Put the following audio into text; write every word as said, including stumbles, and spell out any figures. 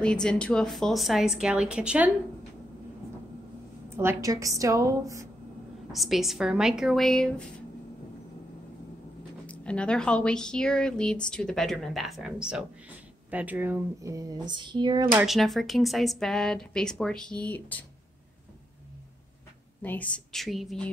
Leads into a full-size galley kitchen, electric stove, space for a microwave. Another hallway here leads to the bedroom and bathroom. So bedroom is here, large enough for a king-size bed, baseboard heat, nice tree view.